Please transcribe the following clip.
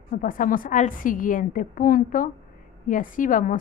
Lo pasamos al siguiente punto y así vamos.